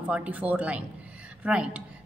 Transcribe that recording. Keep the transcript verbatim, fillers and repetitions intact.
forty-four line. Right.